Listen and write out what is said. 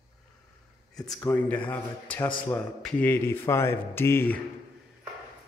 It's going to have a Tesla P85D.